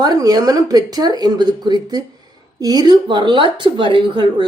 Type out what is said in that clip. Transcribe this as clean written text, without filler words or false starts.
நியமனம் பெற்றார் என்பது குறித்து இரு வரலாற்று வரைவுகள் உள்ளன.